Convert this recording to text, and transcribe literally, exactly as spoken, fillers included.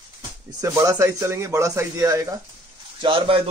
इससे बड़ा साइज चलेंगे, बड़ा साइज ये आएगा चार बाय दो।